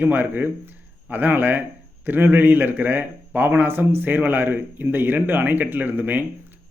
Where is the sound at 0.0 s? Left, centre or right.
Right.